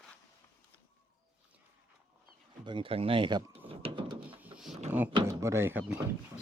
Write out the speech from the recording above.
เบิ่งข้างในครับ โอ้เปิดบ่ได้ครับนี่